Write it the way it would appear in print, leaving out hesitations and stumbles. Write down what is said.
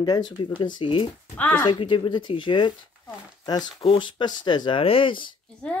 Down so people can see. Just like you did with the t-shirt. Oh. That's Ghostbusters, that is. Is it?